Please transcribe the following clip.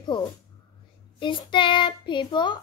Is there people?